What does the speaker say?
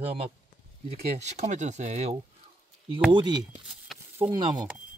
막 이렇게 시커매졌어요. 이거 오디 뽕나무.